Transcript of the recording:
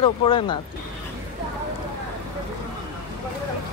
ওপরে না।